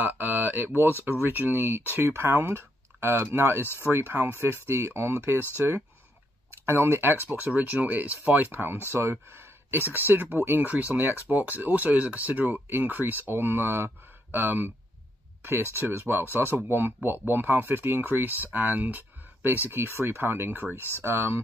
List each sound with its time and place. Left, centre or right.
0.0 s a sound: right
1.2 s speech: right
3.6 s speech: left
3.9 s speech: right
6.6 s speech: right